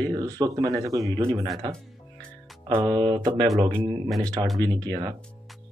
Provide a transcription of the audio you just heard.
उस वक्त मैंने ऐसा कोई वीडियो नहीं बनाया था। तब मैं व्लॉगिंग मैंने स्टार्ट भी नहीं किया था।